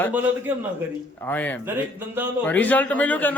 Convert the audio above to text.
મદદ કેમ ના કરી? હા, એમ. દરેક ધંધાનો રિઝલ્ટ મળ્યું કે?